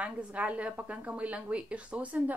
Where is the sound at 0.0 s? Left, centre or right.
Right.